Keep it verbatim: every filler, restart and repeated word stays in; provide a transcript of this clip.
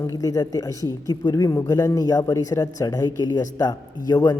सांगितली जाते अशी की पूर्वी मुघलांनी या परिसरात चढाई केली असता यवन.